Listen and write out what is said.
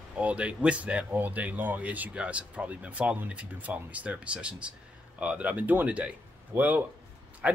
All day with that all day long, as you guys have probably been following if you've been following these therapy sessions that I've been doing today. Well, I